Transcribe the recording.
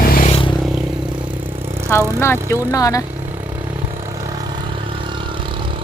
Hau noj cub noj na.